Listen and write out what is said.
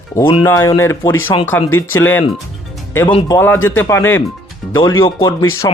উন্নয়নের পরিসংখ্যান দিচ্ছিলেন এবং বলা যেতে পারে দলীয় কর্মী।